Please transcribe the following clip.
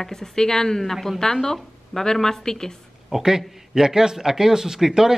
Que se sigan apuntando, va a haber más tickets. Ok, y aquellos suscriptores.